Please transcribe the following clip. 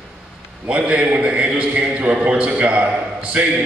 One day when the angels came to report to God, Satan